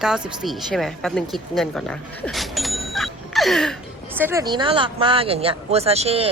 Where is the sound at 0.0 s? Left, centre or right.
Centre.